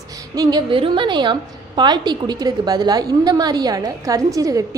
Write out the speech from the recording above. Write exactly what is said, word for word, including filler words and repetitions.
நீங்கள் வெறுமனையாக பால் டீ குடிக்கிறதுக்கு பதிலாக இந்த மாதிரியான கருஞ்சீரக டீ.